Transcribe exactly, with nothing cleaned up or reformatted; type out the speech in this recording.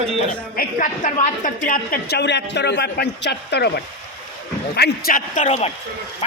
एकाहत्तर, बहात्तर, त्र्याहत्तर, चौऱ्याहत्तर रुपये, पंच्याहत्तर रुपये, पंच्याहत्तर रुपये.